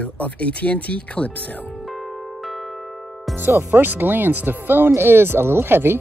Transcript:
Of AT&T Calypso. So at first glance, the phone is a little heavy.